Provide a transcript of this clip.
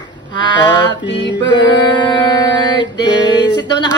Happy birthday! Sit down na.